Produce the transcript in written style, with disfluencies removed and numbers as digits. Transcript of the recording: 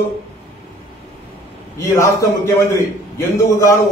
ఈ రాష్ట్ర ముఖ్యమంత్రి ఎందుకు గాను.